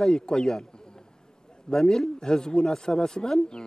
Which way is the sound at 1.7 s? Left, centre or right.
Centre.